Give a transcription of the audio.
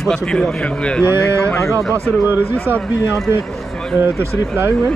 बहुत शुक्रिया। ये आगा अब्बास रिज़वी साहब भी यहाँ पे तशरीफ़ लाए हुए हैं।